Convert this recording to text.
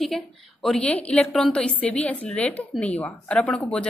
ठीक है, और ये इलेक्ट्रॉन तो इससे भी एक्सेलरेट नहीं हुआ और अपन को बहुत।